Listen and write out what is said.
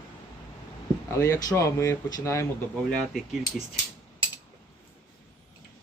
Але якщо ми починаємо додати кількість.